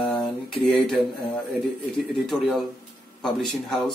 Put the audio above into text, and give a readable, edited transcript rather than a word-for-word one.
And create an editorial publishing house.